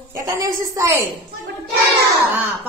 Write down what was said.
ఎక్కడ నివసిస్తాయి?